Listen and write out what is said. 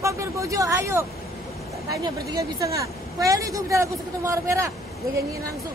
Pamer Bojo, ayo. Tanya bertiga bisa nggak? Kweli gue minta lagu Ketemu Mawar Merah, gue nyanyiin langsung.